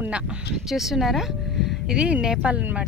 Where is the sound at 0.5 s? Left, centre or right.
Centre.